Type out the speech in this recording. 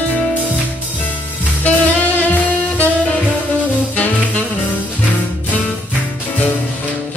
(no speech)